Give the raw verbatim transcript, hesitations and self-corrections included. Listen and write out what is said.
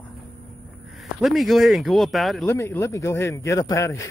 Let me go ahead and go up out. Let me let me go ahead and get up out of here.